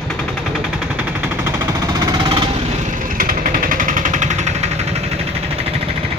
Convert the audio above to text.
(no speech)